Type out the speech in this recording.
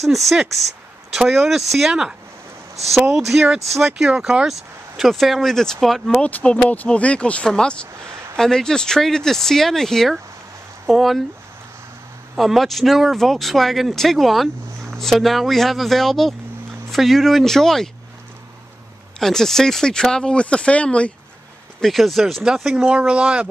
2006 Toyota Sienna, sold here at Select Eurokars to a family that's bought multiple, multiple vehicles from us, and they just traded the Sienna here on a much newer Volkswagen Tiguan. So now we have available for you to enjoy and to safely travel with the family, because there's nothing more reliable.